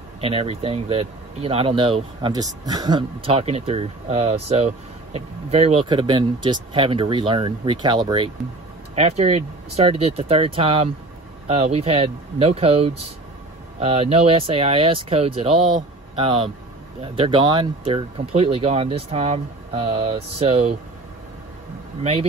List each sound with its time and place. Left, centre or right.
0.2 s speech: centre